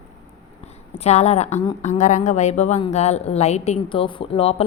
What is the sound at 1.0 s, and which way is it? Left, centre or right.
A woman's voice, left.